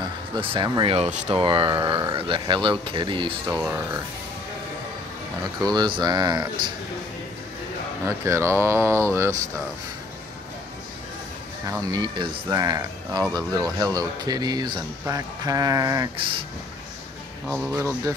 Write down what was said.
The Sanrio store, the Hello Kitty store. How cool is that? Look at all this stuff. How neat is that? All the little Hello Kitties and backpacks. All the little different.